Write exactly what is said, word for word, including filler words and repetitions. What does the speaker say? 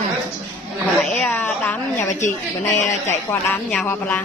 Hồi nãy đám nhà bà chị, bữa nay chạy qua đám nhà Hoa Ba Lan.